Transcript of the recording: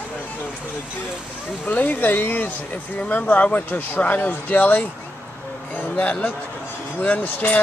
We believe they use, if you remember, I went to Shriner's Deli, and that looked, we understand.